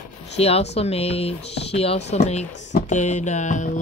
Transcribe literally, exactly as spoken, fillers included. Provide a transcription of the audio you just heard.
She also made she also makes good uh,